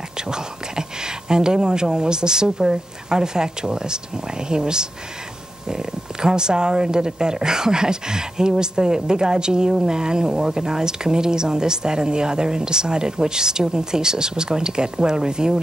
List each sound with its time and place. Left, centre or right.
0.2 s speech: right